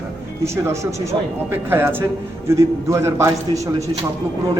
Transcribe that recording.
নিশ্চয়ই দর্শক সেই সব অপেক্ষায় আছেন, যদি 2022-23 সালে সেই স্বপ্ন পূরণ।